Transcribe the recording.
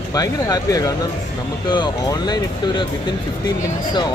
ഭയങ്കര ഹാപ്പിയാണ്, കാരണം നമുക്ക് ഓൺലൈൻ ഇട്ട് ഒരു വിത്തിൻ 15 മിനിറ്റ്സ്.